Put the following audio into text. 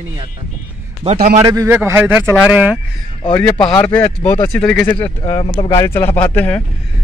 नहीं आता। बट हमारे विवेक भाई इधर चला रहे हैं और ये पहाड़ पे बहुत अच्छी तरीके से मतलब गाड़ी चला पाते हैं।